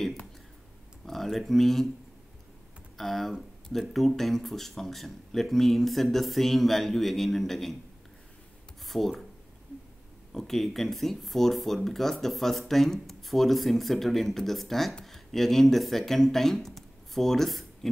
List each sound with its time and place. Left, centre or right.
1.0 s speech: centre
3.0 s speech: centre
8.8 s a sound: centre
10.3 s speech: centre